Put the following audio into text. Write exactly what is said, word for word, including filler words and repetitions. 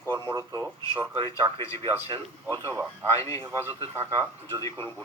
কর্মরত সরকারি চাকরিজীবী আছেন অথবা আইনি হেফাজতে থাকা যদি কোনো।